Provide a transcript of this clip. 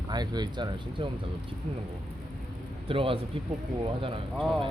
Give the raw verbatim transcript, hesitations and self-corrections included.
아니, 그거 있잖아요. 신체 검사, 그 피 뽑는 거. 들어가서 피 뽑고 하잖아요. 아. 처음에.